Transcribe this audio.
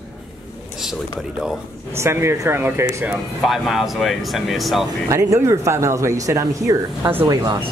Silly putty doll. Send me your current location. I'm 5 miles away. You send me a selfie. I didn't know you were 5 miles away. You said I'm here. How's the weight loss?